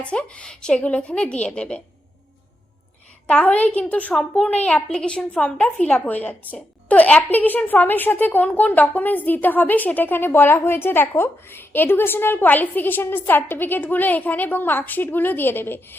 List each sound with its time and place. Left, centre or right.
0.0 s a woman's voice: left
3.2 s a woman's voice: left
6.1 s a woman's voice: left